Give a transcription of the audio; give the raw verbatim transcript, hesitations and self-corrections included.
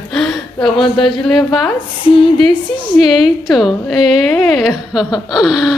Dá vontade de levar assim, desse jeito. É.